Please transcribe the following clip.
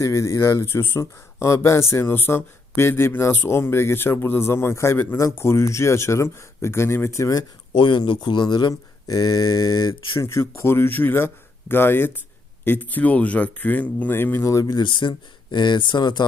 Seviyede ilerletiyorsun. Ama ben senin olsam belediye binası 11'e geçer. Burada zaman kaybetmeden koruyucuyu açarım ve ganimetimi o yönde kullanırım. Çünkü koruyucuyla gayet etkili olacak köyün. Buna emin olabilirsin. Sana